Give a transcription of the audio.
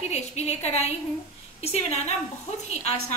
की रेसिपी लेकर आई हूँ। इसे बनाना बहुत ही आसान।